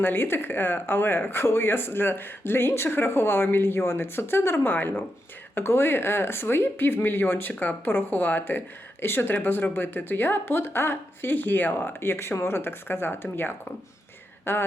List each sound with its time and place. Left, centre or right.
0.0 s speech: left
14.5 s speech: left